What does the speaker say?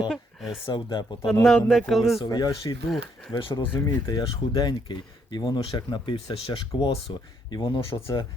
Совдепу, та На одне колесо. Я ж йду, ви ж розумієте, я ж худенький, і воно ж як напився ще ж квасу, і воно ж оце.